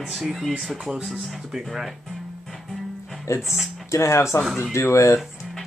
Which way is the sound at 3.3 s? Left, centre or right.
Left.